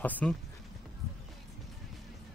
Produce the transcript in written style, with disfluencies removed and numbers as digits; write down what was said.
Passen.